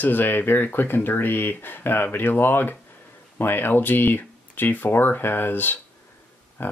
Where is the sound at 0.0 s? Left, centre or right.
Left.